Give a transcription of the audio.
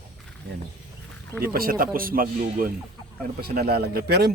Ayan o. Di pa siya tapos maglugon. Meron pa siya nalalaglag. Pero yung